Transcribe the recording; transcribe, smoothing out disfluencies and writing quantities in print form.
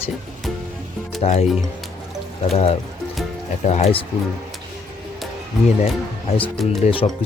তাই তারা একটা হাই স্কুল নিয়ে নেন। হাই স্কুলে সব কিছু।